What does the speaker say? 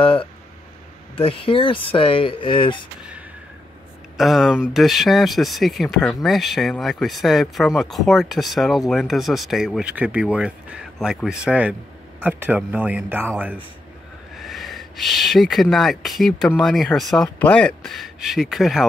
The hearsay is Deschamps is seeking permission, like we said, from a court to settle Linda's estate, which could be worth, like we said, up to $1 million. She could not keep the money herself, but she could, however,